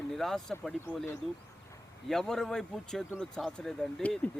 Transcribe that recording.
నిరాశ పడిపోలేదు, ఎవరి వైపు చేతులు చాచలేదండి.